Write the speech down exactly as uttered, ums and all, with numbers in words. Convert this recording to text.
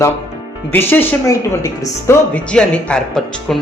విశేషమైనటువంటి కృషితో విజయాన్ని ఏర్పరచుకుంటారు.